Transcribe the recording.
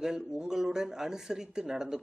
உங்களுடன் அனுசரித்து நடந்து